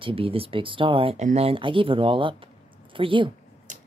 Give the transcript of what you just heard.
To be this big star, and then I gave it all up for you.